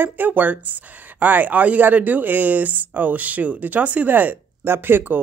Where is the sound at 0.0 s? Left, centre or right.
Right.